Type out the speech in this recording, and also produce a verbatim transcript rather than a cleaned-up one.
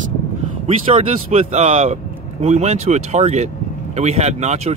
We started this with, uh, when we went to a Target and we had nacho